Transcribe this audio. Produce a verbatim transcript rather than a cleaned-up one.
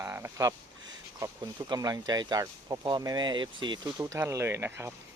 นะครับ ขอบคุณทุกกำลังใจจากพ่อพ่อแม่แม่ FC ทุกๆท่านเลยนะครับ